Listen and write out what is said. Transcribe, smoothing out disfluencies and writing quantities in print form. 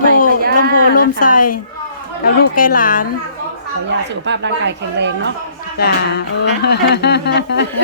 ร่มโพล่มไทรกับลูกแกหลาน ขอย่าสุขภาพร่างกายแข็งแรงเนาะ จ้าโอ้